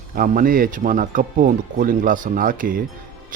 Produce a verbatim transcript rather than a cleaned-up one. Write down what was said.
ಆ ಮನೆಯ ಯಜಮಾನ ಕಪ್ಪು ಒಂದು ಕೂಲಿಂಗ್ ಗ್ಲಾಸನ್ನು ಹಾಕಿ.